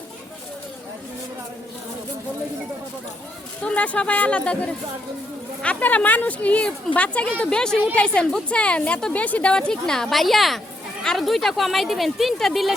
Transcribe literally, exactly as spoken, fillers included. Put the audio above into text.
তোমরা সবাই আলাদা করে। আপনারা মানুষ ই বাচ্চা কিন্তু বেশি উঠাইছেন, বুঝছেন? এত বেশি দেওয়া ঠিক না ভাইয়া। আর দুইটা কমাই দিবেন, তিনটা দিলে।